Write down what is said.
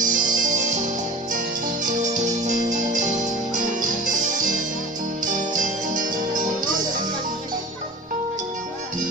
(no speech)